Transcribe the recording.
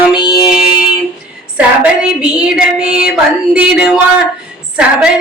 சபரி பீடமே வந்திடுவார். சபரி.